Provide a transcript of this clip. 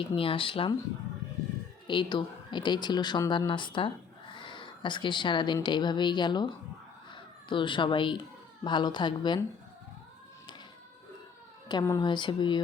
নিয়ে আসলাম। এই তো, এটাই ছিল সন্ধ্যার নাস্তা। আজকে সারাদিনটা এইভাবেই গেল। তো সবাই ভালো থাকবেন। কেমন হয়েছে ভিডিও?